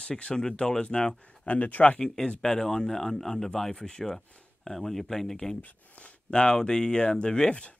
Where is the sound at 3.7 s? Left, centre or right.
Centre.